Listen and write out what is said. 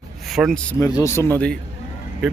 Friends, మీరు చూస్తున్నది.